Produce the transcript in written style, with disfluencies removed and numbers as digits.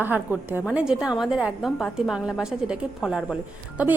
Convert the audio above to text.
আহার করতে হয়, মানে যেটা আমাদের একদম পাতি বাংলা ভাষা যেটাকে ফলার বলে। তবে।